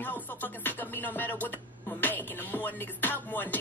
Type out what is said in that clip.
Hoes so fucking sick of me, no matter what the I'ma make. And the more niggas talk, more niggas.